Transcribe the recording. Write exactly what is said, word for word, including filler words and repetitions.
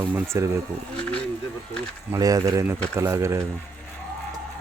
ಮನಸ್ಸಿರಬೇಕು. ಮಳೆಯಾದರೇನು, ಕತ್ತಲಾದರೇನು.